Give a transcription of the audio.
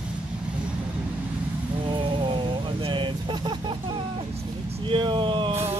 Oh, and then. Yeah.